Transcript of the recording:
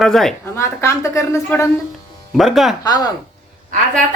आहे. मग आता काम तर करणंच पडन ना. बरं का? हा बाबा. आज आता.